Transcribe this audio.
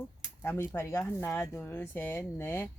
나무 이파리가 하나, 둘, 셋, 넷.